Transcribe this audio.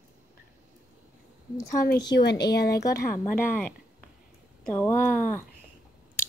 ถ้ามี Q&A อะไรก็ถามมาได้ แต่ว่า